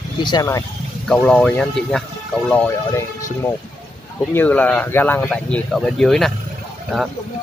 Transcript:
Chiếc xe này cầu lồi nha anh chị nha, cầu lồi ở đèn sương mù cũng như là ga lăng tản nhiệt ở bên dưới nè. Đó.